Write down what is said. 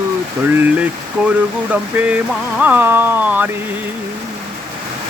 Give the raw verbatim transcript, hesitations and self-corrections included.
തുള്ളിക്കൊരു കുടം പേമാരി.